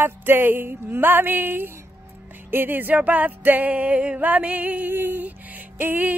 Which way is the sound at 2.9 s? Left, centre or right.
Right.